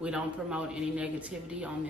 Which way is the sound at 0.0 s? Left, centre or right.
Centre.